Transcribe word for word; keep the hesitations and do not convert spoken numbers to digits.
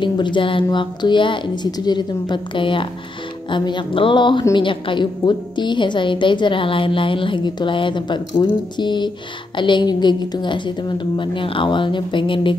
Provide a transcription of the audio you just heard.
Berjalan waktu ya, di situ jadi tempat kayak uh, minyak telon, minyak kayu putih, hand sanitizer, dan lain-lain lah gitulah ya, tempat kunci. Ada yang juga gitu nggak sih teman-teman, yang awalnya pengen.